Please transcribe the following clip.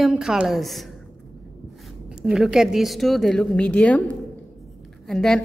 Colors. You look at these two, they look medium. And then